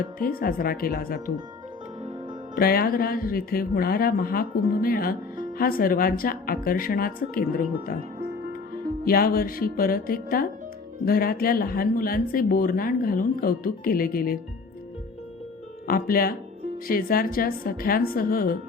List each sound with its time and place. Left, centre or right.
0.0 s speech: left
2.6 s speech: left
8.2 s music: right
9.0 s speech: left
15.9 s speech: left